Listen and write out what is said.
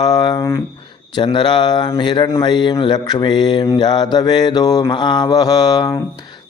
चन्द्रां हिरण्मयीं लक्ष्मीं जातवेदो आवह।